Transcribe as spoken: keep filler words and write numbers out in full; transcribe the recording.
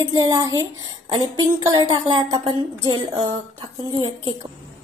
घेतलेला आहे आणि पिंक कलर टाकला. आता आपण जेल टाकून घेऊयात केक.